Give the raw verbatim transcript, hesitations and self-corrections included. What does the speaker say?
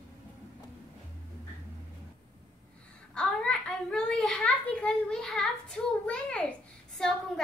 Alright, I'm really happy because we have two winners. So congrats.